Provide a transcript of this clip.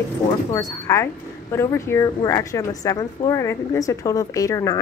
4 floors high, but over here we're actually on the 7th floor, and I think there's a total of 8 or 9.